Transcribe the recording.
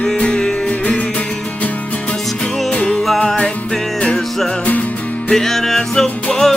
School life is a